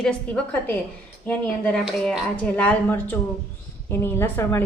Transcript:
પીરસતી વખતે એની અંદર આપણે આ જે લાલ મરચું, એની લસણવાળી.